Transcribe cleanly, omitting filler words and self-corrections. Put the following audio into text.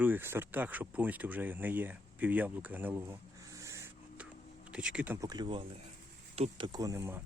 Других сортах, що повністю вже гниє, пів яблука гнилого. От, птички там поклювали. Тут такого нема.